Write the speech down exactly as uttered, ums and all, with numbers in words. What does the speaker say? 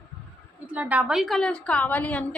ఇట్లా double colours కావాలి అంటే.